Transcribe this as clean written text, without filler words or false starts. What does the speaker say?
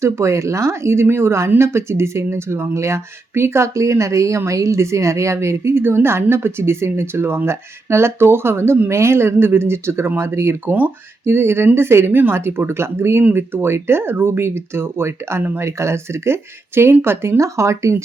போயிடலாம். இதுவுமே ஒரு அன்னப்பச்சி டிசைன்னு சொல்லுவாங்க இல்லையா? பீகாக்லேயே நிறைய மயில் டிசைன் நிறையாவே இருக்குது. இது வந்து அன்னப்பச்சி டிசைன்னு சொல்லுவாங்க. நல்லா தோகை வந்து மேலேருந்து விரிஞ்சிட்டு இருக்கிற மாதிரி இருக்கும். இது ரெண்டு சைடுமே மாற்றி போட்டுக்கலாம். Green with white, ruby with white அந்த மாதிரி கலர்ஸ் இருக்குது. செயின் பார்த்தீங்கன்னா ஹார்ட்டின்.